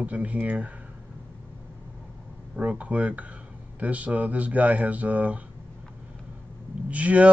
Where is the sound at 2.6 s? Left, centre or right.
Centre.